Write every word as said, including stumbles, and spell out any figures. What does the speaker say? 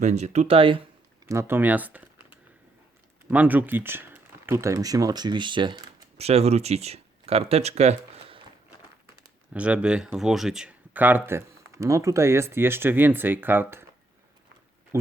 Będzie tutaj, natomiast Mandżukić tutaj. Musimy oczywiście przewrócić karteczkę, żeby włożyć kartę. No tutaj jest jeszcze więcej kart.